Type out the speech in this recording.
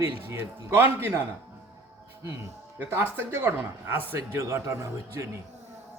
ফেলছি আর কি। কন কি না না, হুম। এটা আশ্চর্য ঘটনা। আশ্চর্য ঘটনা, বুঝছো নি?